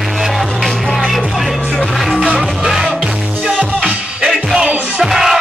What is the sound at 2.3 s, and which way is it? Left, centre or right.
Music, centre.